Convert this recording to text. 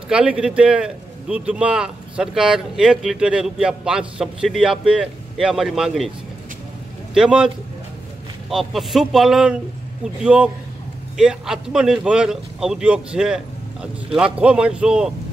તાત્કાલિક રીતે દૂધમાં સરકાર 1 લીટરે રૂપિયા 5 સબસિડી આપે એ અમારી માંગણી છે. તેમજ પશુપાલન ઉદ્યોગ એ આત્મનિર્ભર ઉદ્યોગ છે. લાખો માણસો.